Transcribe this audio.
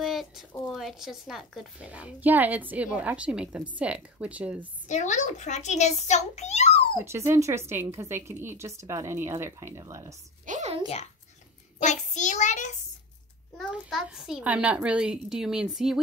It, or it's just not good for them. Yeah, it will actually make them sick, which is... Their little crunchiness is so cute! Which is interesting because they can eat just about any other kind of lettuce. And? Yeah. Like sea lettuce? No, that's seaweed. I'm not really... Do you mean seaweed?